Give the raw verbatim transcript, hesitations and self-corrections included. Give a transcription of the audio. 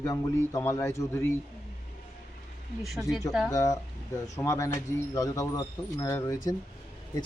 গাঙ্গুলি, তমাল রায়চৌধুরী, বিশ্বজিৎ দা, দা, সোমা ব্যানার্জি, রজতাভ দত্ত, ওনারা রয়েছেন।